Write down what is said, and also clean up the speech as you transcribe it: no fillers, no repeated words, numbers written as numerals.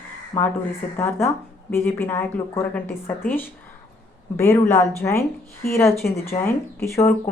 Maturi Siddhartha, BJP నాయకులు కూరగంటి సతీష్, బేరులాల్ జైన్, హీరాచంద్ జైన్, కిషోర్.